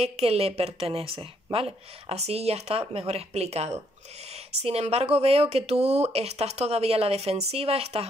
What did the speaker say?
Que le perteneces, ¿vale? Así ya está mejor explicado. Sin embargo, veo que tú estás todavía a la defensiva, estás